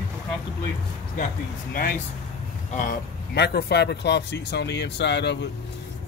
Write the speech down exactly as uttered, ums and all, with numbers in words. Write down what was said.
Comfortably. It's got these nice uh, microfiber cloth seats on the inside of it.